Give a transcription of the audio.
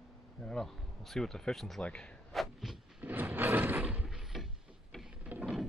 I don't know. We'll see what the fishing's like.